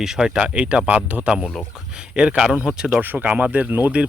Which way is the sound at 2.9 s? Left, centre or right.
Right.